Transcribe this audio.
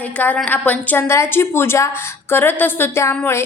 कारण आपण चंद्राची पूजा करत असतो, त्यामुळे.